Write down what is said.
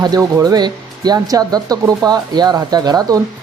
महादेव घोळवे यांच्या दत्तकृपा या राहत्या घरातून.